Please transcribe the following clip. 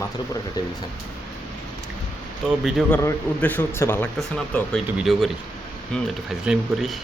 মাথার উপর একটা টেবিল ফ্যান। তো ভিডিও করার উদ্দেশ্য হচ্ছে ভালো লাগতেছে না, তো একটু ভিডিও করি, একটু ফাইজলামি করি।